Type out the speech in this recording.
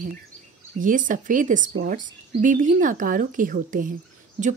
ये सफ़ेद स्पॉट्स विभिन्न आकारों के होते हैं जो।